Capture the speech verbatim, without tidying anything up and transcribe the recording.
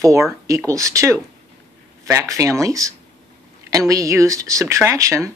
four equals two. Fact families, and we used subtraction.